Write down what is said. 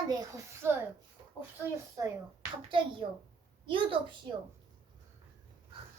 네, 없어요. 없어졌어요. 갑자기요. 이유도 없이요.